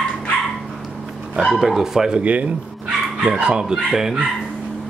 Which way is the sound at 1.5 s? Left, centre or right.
Centre.